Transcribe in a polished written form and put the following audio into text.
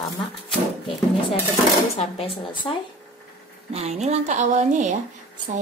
Lama. Oke, ini saya tunggu dulu sampai selesai. Nah, ini langkah awalnya ya. Saya